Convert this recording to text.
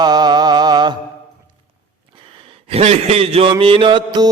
এই জমিনত।